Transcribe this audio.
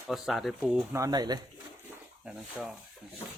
เอาสาดไปปูนอนได้เลย นะน้องช่อ